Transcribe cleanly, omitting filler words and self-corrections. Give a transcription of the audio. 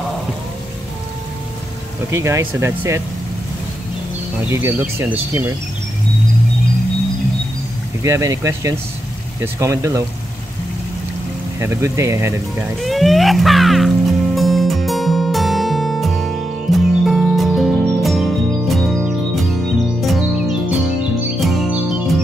Okay guys, so that's it. I'll give you a look-see on the skimmer. If you have any questions, just comment below. Have a good day ahead of you guys.